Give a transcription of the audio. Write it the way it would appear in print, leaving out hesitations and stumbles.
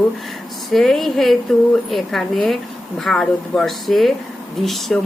সেই হেতু এখানে ভারতবর্ষে দৃশ্য।